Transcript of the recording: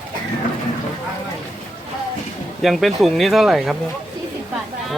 ยังเป็นถุงนี้เท่าไหร่ครับเนี่ย 40 บาท